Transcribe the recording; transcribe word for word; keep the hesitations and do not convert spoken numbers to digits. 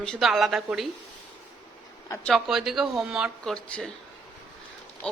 আমি শুধু আলাদা করি। আর চকো ওইদিকে হোমওয়ার্ক করছে।